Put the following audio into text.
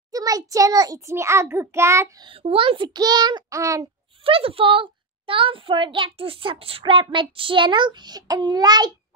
To my channel, it's me Agukat once again, and first of all, don't forget to subscribe my channel and like,